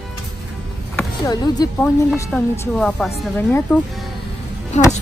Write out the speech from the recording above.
Все, люди поняли, что ничего опасного нету.